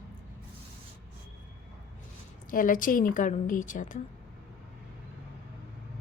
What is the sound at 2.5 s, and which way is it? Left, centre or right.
A woman's voice, left.